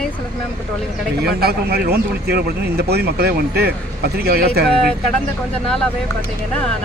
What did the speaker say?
சில சமயம் நமக்கு ட்ரோலிங் கிடைக்க 2 நாளுக்கு முன்னாடி ரோந்து பணி தீவிரப்படுத்தணும் இந்த பகுதி மக்களே வந்துட்டு பத்திரிகை இப்போ கடந்த கொஞ்ச நாளாகவே பார்த்தீங்கன்னா.